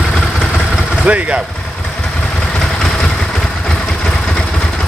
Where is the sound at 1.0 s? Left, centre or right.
Right.